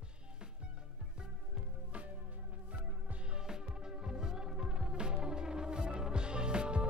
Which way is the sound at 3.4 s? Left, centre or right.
Centre.